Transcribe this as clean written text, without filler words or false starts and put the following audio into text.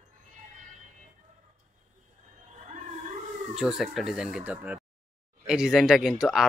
জোস একটা ডিজাইন কিন্তু আপনারা এই ডিজাইনটা কিন্তু।